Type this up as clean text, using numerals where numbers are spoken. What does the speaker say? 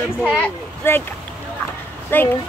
Like.